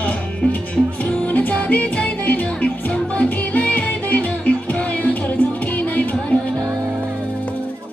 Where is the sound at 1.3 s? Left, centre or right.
Left.